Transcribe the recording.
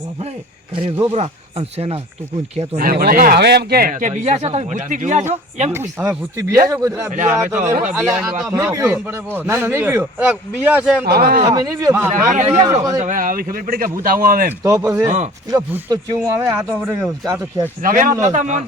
વાપરે ઘરે જોબરા અને સેના તું કોઈ કહેતો નહીં. હવે એમ કે બિયા છો તમે, ભૂતથી બિયા છો એમ પૂછ. હવે ભૂતથી બિયા છો કોઈ? એટલે અમે તો હવે બિયાની વાત નહીં બીયો. ના ના, નહીં બીયો. બિયા છે એમ તો. તમે નહીં બીયો. હવે આવી ખબર પડી કે ભૂત આવું આવે એમ. તો પછી હા. એટલે ભૂત તો ચેવું આવે, આ તો આપણે આ તો ઝવેરો નતા મોન.